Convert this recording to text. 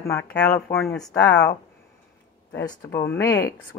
My California style vegetable mix.